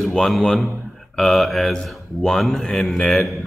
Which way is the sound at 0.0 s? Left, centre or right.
Centre.